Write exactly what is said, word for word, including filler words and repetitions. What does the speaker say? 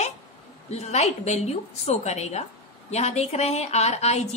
Right value show करेगा। यहाँ देख रहे हैं आर आई जी।